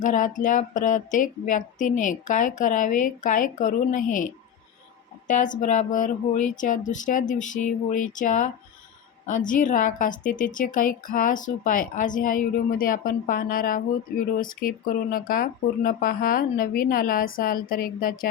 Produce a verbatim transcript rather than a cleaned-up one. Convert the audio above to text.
घरातल्या प्रत्येक व्यक्तीने काय करावे, काय करू नये. त्याचबरोबर होळीच्या दुसऱ्या दिवशी होळीच्या जी राख असते त्याचे काही खास उपाय आज ह्या व्हिडिओमध्ये आपण पाहणार आहोत. व्हिडिओ स्किप करू नका, पूर्ण पहा. नवीन आला असाल तर एकदा.